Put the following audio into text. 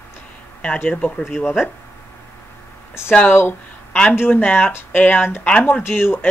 And I did a book review of it. So I'm doing that, and I'm going to do